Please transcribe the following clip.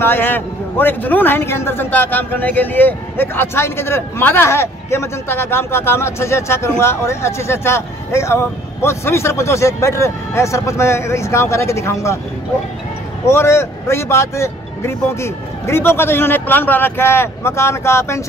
आए हैं और एक जुनून है इनके अंदर जनता का काम करने के लिए, एक अच्छा इनके अंदर मादा है कि मैं जनता का काम अच्छे से अच्छा करूंगा और अच्छे से अच्छा बहुत सभी सरपंचों से एक बेटर सरपंच मैं इस गांव का रह के दिखाऊंगा। और रही बात गरीबों की, गरीबों का तो इन्होंने एक प्लान बना रखा है, मकान का, पेंशन।